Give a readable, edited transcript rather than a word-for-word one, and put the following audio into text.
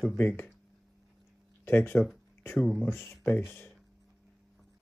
Too big. Takes up too much space.